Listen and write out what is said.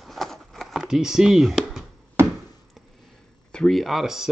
DC. 3 out of